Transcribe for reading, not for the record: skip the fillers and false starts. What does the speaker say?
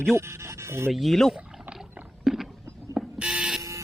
Tuyo. Kulay yellow.